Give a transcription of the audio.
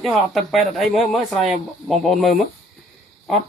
អត់ទៅពេទ្យអត់អីមើលមើលស្រ័យបងប្អូនមើលមើលអត់។